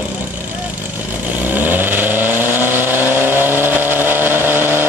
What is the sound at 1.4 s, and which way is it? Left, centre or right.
Vehicle, right.